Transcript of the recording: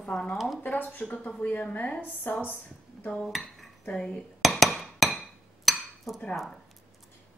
Teraz przygotowujemy sos do tej potrawy.